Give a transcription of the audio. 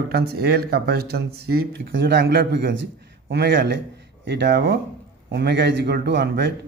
Inductance L, capacitance C, frequency ଗୋଟେ ଆଙ୍ଗୁଲାର frequency omega ହେଲେ ଏଇଟା ହେବ omega is equal to 1 by।